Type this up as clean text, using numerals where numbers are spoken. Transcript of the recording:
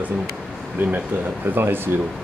Doesn't really matter as long as you